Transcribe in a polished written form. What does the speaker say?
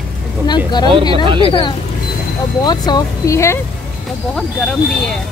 इतना गर्म है ना, और मसाले हैं। और बहुत सॉफ्ट भी है और बहुत गर्म भी है।